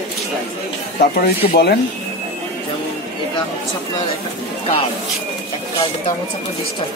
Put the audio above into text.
তারপরে একটু বলেন। যেমন এটা হচ্ছে আপনার একটা কার্ড, এক কার্ডের দাম হচ্ছে আপনার 20 টাকা।